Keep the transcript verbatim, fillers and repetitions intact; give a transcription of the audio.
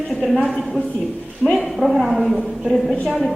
чотирнадцять осіб. Ми програмою передбачали.